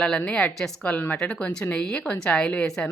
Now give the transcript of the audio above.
అన్నీ యాడ్ చేసుకోవాలన్నమాట. అంటే కొంచెం నెయ్యి, కొంచెం ఆయిల్ వేసాను.